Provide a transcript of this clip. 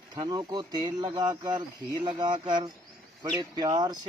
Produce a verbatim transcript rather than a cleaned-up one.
थनों को तेल लगाकर, घी लगाकर बड़े प्यार से।